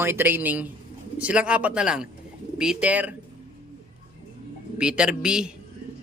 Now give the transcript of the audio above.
I-training. Silang apat na lang. Peter, Peter B,